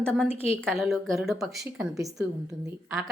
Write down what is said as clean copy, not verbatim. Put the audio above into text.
కొంతమందికి కలలో గరుడ పక్షి కనిపిస్తూ ఉంటుంది.